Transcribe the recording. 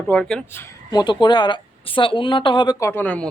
ওয়ার্কের মতো করে। আর ওড়নাটা হবে কটনের মধ্যে।